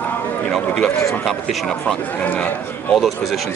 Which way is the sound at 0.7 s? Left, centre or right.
Centre.